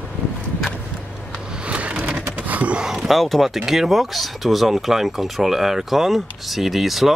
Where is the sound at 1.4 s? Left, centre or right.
Centre.